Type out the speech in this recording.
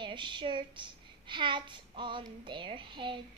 Their shirts, hats on their heads.